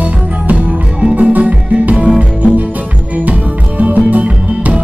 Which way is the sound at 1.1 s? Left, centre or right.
Right.